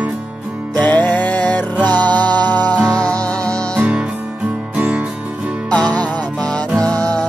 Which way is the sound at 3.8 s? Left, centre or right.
Centre.